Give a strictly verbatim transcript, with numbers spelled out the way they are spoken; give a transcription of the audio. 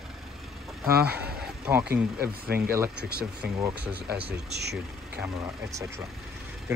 Uh, parking, everything, electrics, everything works as, as it should, camera, et cetera.